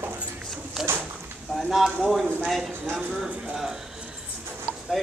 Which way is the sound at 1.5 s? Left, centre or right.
Centre.